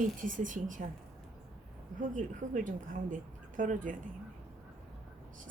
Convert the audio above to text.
Distinction. 흙을 좀 가운데 털어줘야 되겠네.